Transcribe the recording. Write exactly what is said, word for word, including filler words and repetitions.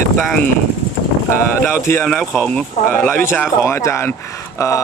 ติดตั้ง เอ่อดาวเทียมนะครับของเอ่อรายวิชาของอาจารย์เอ่อ